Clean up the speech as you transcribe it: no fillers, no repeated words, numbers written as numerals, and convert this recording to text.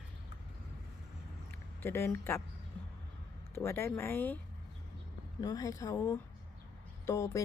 จะเดินกลับ ตัวได้ไหม เนาะให้เขา โตเป็น